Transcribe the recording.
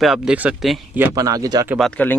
पे आप देख सकते हैं, ये अपन आगे जाके बात कर लेंगे।